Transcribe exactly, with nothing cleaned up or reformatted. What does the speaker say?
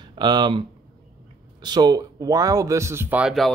Um, so while this is five dollars.